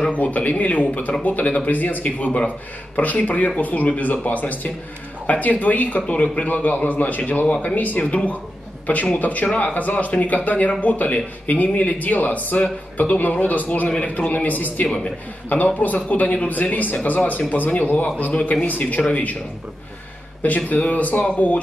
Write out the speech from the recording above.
Работали, имели опыт, работали на президентских выборах, прошли проверку службы безопасности. А тех двоих, которых предлагал назначить глава комиссии, вдруг почему-то вчера оказалось, что никогда не работали и не имели дела с подобного рода сложными электронными системами. А на вопрос, откуда они тут взялись, оказалось, им позвонил глава окружной комиссии вчера вечером. Значит, слава богу,